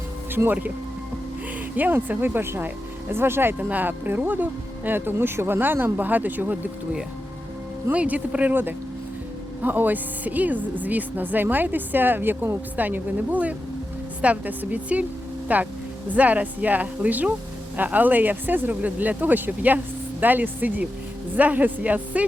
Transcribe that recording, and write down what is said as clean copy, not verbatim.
Шморгів. Я вам цього й бажаю. Зважайте на природу, тому що вона нам багато чого диктує. Ми діти природи. Ось, і, звісно, займайтеся, в якому б стані ви не були, ставте собі ціль. Так, зараз я лежу, але я все зроблю для того, щоб я далі сидів. Зараз я сиджу.